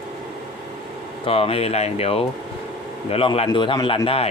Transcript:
ก็ไม่เป็นไร เดี๋ยวลอง run ดูถ้ามัน run ได้